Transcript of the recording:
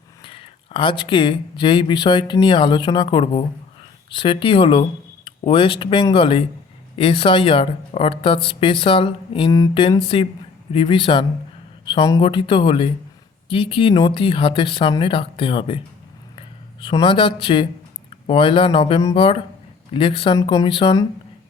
আজকে যেই বিষয়টি নিয়ে আলোচনা করব সেটি হলো ওয়েস্ট বেঙ্গলে এসআইআর অর্থাৎ special intensive revision সংগঠিত হলে কী কী নথি হাতের সামনে রাখতে হবে। শোনা যাচ্ছে 1 November election commission.